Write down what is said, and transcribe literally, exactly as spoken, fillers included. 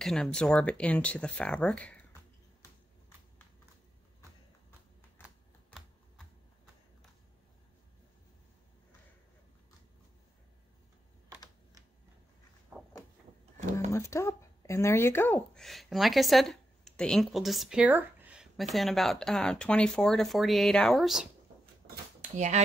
Can absorb into the fabric. And then lift up, and there you go. And like I said, the ink will disappear within about uh, twenty-four to forty-eight hours. Yeah.